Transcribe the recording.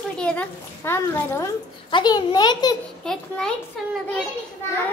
Video தான் வரும். அது நேற்று நைட் சொன்னது.